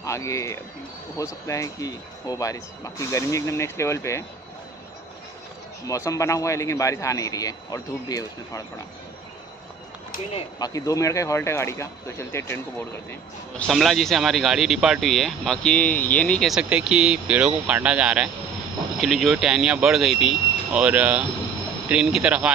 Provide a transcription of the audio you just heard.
आगे अभी हो सकता है कि हो बारिश। बाकी गर्मी एकदम नेक्स्ट लेवल पे है, मौसम बना हुआ है लेकिन बारिश आ नहीं रही है और धूप भी है उसमें थोड़ा थोड़ा। बाकी 2 मिनट का हॉल्ट है गाड़ी का, तो चलते हैं ट्रेन को बोर्ड करते हैं। समला जी से हमारी गाड़ी डिपार्ट हुई है। बाकी ये नहीं कह सकते कि पेड़ों को काटा जा रहा है, एक्चुअली जो टहनियाँ बढ़ गई थी और ट्रेन की तरफ आ